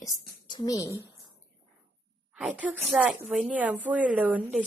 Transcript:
To me. Hãy thức dậy với niềm vui lớn để.